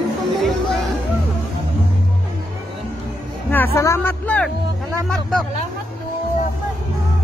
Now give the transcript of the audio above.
Na, salamat Lord. Salamat, Dok. Salamat, Dok.